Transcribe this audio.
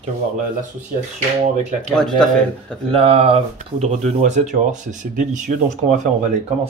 Tu vas voir l'association avec la cannelle, Ouais, tout à fait, tout à fait. La poudre de noisette, tu vas voir, c'est délicieux. Donc ce qu'on va faire, on va les commencer.